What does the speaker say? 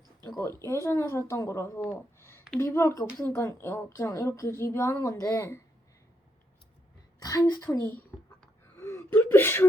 이거 예전에 샀던 거라서 리뷰할 게 없으니까 그냥 이렇게 리뷰하는 건데, 타임스톤이 불빛이.